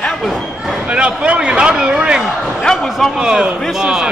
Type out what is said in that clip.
That was, and now throwing him out of the ring. That was almost as vicious.